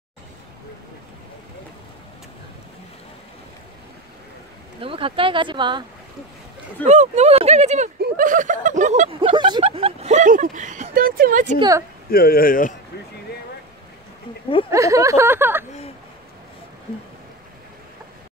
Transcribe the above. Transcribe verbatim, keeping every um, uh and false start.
너무 가까이 가지 마. 어, 너무 가까이 가지 마. Don't too much go. Yeah, yeah, yeah.